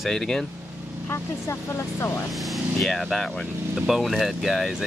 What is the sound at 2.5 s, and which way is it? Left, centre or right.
Speech, centre.